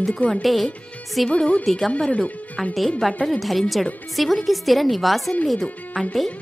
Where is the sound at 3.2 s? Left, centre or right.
Centre.